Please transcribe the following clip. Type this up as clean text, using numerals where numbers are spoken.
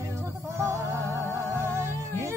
Till the fire.